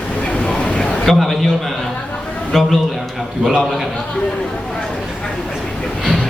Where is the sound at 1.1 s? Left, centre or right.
Centre.